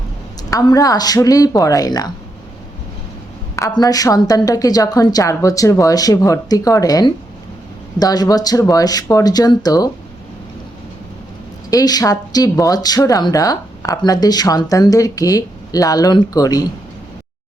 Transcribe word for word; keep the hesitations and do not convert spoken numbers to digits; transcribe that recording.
আমরা আসলেই পড়াই না। আপনার সন্তানটাকে যখন চার বছর বয়সে ভর্তি করেন, দশ বছর বয়স পর্যন্ত এই সাতটি বছর আমরা আপনাদের সন্তানদেরকে লালন করি।